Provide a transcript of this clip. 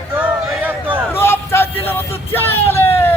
Group ఛార్జీలు రద్దు చేయాలి.